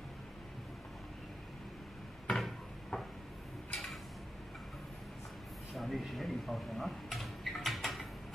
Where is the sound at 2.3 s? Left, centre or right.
Centre.